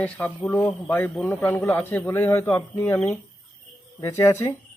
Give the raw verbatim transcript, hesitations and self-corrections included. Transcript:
এই সাপগুলো বা এই বন্য প্রাণগুলো আছে বলেই হয়তো আপনি আমি বেঁচে আছি।